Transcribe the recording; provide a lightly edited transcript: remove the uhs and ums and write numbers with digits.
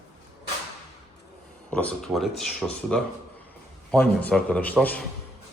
Burası tuvalet, şurası da banyosu arkadaşlar.